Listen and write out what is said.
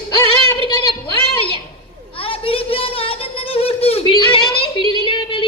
હા હા, આપણી દાદા ભુવા આવે લ્યા. મારા બીડી પીવાનું આદત નથી છૂટતી. બીડી લઈને આવ, બીડી લઈને આવ પેલી.